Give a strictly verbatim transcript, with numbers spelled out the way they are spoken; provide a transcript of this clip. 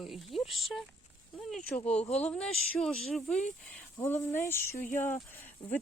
Гірше. Ну нічого, головне, що живий, головне, що я.